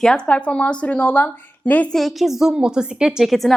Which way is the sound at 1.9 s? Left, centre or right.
Centre.